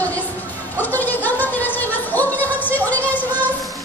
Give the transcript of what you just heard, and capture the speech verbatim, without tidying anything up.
です。お一人で頑張ってらっしゃいます。大きな拍手お願いします。